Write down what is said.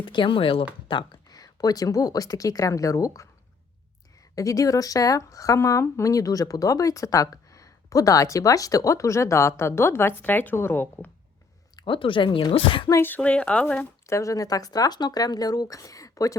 Рідке мило. Так. Потім був ось такий крем для рук від Yves Rocher Хамам. Мені дуже подобається. Так, по даті, бачите, от уже дата до 23-го року. От уже мінус знайшли, але це вже не так страшно, крем для рук. Потім